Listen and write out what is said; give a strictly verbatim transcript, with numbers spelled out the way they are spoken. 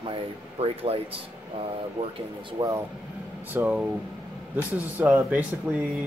My brake lights uh, working as well. So this is uh, basically.